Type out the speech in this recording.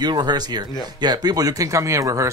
You rehearse here. Yeah. Yeah, people, you can come here and rehearse.